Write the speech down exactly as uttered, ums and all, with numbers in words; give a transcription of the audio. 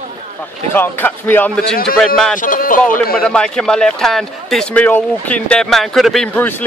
You can't catch me, I'm the gingerbread man. Rolling with a mic in my left hand. This me or Walking Dead man. Could have been Bruce Lee.